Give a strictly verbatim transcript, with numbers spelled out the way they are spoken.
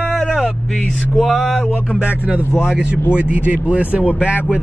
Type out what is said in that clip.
What up, B Squad? Welcome back to another vlog. It's your boy D J Bliss, and we're back with